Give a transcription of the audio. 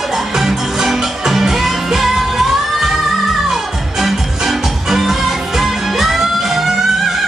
Let's get loud. Let's get loud.